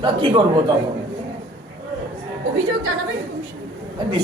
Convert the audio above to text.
তা কি করবো তখন? অভিযোগ জানাবেন কমিশন?